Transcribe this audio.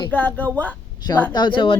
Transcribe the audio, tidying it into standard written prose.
Gagawa. Shout out sa